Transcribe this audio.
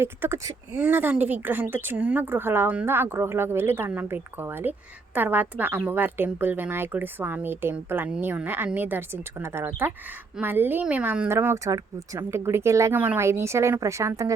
ఒక చిన్నదండి విగ్రహం, ఎంత చిన్న గృహలా ఉందో ఆ గృహలోకి వెళ్ళి దండం పెట్టుకోవాలి. తర్వాత అమ్మవారి టెంపుల్, వినాయకుడి స్వామి టెంపుల్ అన్నీ ఉన్నాయి. అన్నీ దర్శించుకున్న తర్వాత మళ్ళీ మేము అందరం ఒక చోట కూర్చున్నాం. అంటే గుడికి వెళ్ళాక మనం 5 నిమిషాలైనా ప్రశాంతంగా.